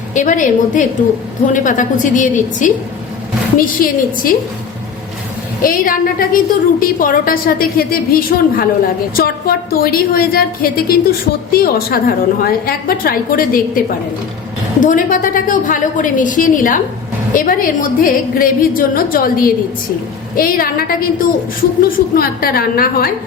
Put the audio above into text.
এবার এর মধ্যে একটু ধনে পাতা কুচি দিয়ে দিচ্ছি, মিশিয়ে নিচ্ছি। এই রান্নাটা কিন্তু রুটি পরোটার সাথে খেতে ভীষণ ভালো লাগে। চটপট তৈরি হয়ে যাওয়ার খেতে কিন্তু সত্যিই অসাধারণ হয়। একবার ট্রাই করে দেখতে পারেন। ধনে পাতাটাকেও ভালো করে মিশিয়ে নিলাম। এবার এর মধ্যে গ্রেভির জন্য জল দিয়ে দিচ্ছি। এই রান্নাটা কিন্তু শুকনো শুকনো একটা রান্না হয়।